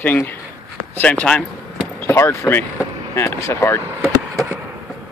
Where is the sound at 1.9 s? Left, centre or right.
Left.